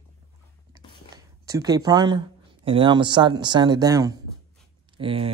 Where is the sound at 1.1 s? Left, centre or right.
Centre.